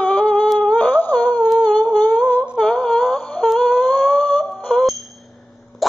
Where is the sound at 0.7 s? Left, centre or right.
Left.